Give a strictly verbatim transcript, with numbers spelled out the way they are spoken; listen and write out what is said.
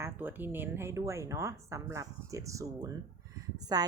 ตัวที่เน้นให้ด้วยเนาะสำหรับ เจ็ดสิบ สาย